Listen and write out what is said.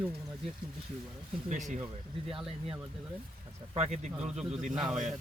দু একদিন বেশি হবে, কিন্তু বেশি হবে। যদি আলাই নিয়ে আবার করে। আচ্ছা, প্রাকৃতিক দুর্যোগ যদি না হয়।